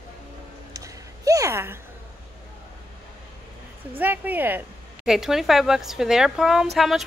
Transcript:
Yeah. That's exactly it. Okay, 25 bucks for their palms. How much